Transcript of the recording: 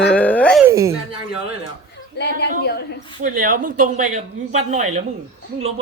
ย แล่นอย่างเดียวเลยแล้ว แล่นอย่างเดียวเลย พูดแล้วมึงตรงไปกับวัดหน่อยแล้วมึงลบ